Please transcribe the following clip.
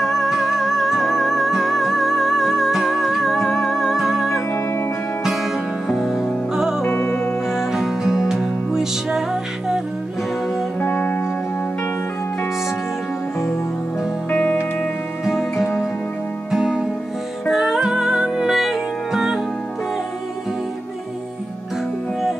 Oh, I wish I had a river that I could skate away on. I made my baby cry.